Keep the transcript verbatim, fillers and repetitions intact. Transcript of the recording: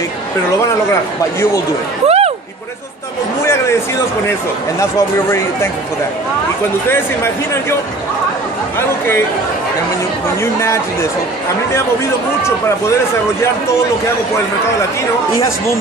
Pero lo van a lograr. But you will do it. Y por eso estamos muy agradecidos con eso. And that's why we're really thankful for that. Y cuando ustedes se imaginan yo, algo que And when you, when you imagine this, a mí me ha movido mucho para poder desarrollar todo lo que hago por el mercado latino, it has moved.